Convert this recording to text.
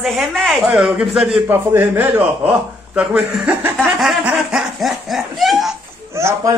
Remédio. Aí, alguém precisa de ir pra fazer remédio, ó. Ó, tá com. Rapaz.